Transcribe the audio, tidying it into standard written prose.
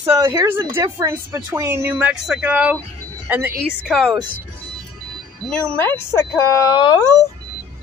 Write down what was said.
So here's a difference between New Mexico and the East Coast. New Mexico.